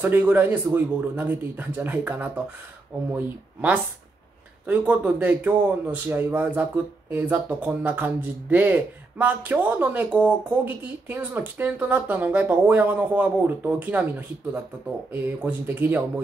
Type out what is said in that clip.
それぐらいね、すごいボールを投げていたんじゃないかなと思います。ということで、今日の試合はざっとこんな感じで、まあ今日のね、こう、攻撃、点数の起点となったのが、やっぱ大山のフォアボールと木浪のヒットだったと、個人的には思い